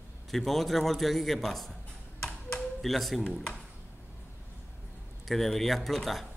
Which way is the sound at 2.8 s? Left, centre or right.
Centre.